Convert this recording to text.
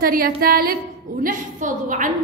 يا ثالث ونحفظ عن.